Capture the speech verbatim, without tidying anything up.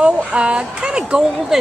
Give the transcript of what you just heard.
Uh, kind of gold.